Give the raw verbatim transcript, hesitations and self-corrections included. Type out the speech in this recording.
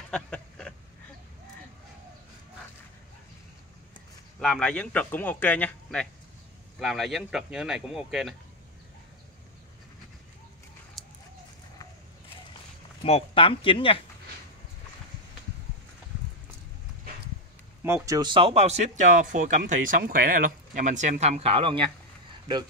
Làm lại dáng trực cũng ok nha. Này, làm lại dáng trực như thế này cũng ok này. một tám chín nha. một triệu sáu bao ship cho phôi cẩm thị sống khỏe này luôn. Nhà mình xem tham khảo luôn nha. Được.